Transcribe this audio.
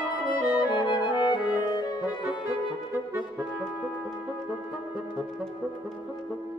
(no speech)